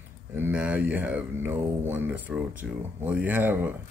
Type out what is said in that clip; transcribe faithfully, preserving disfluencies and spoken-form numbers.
And now you have no one to throw to. Well, you have a,